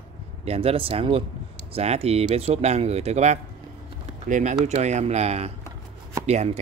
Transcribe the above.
Đèn rất là sáng luôn. Giá thì bên shop đang gửi tới các bác. Lên mã giúp cho em là đèn.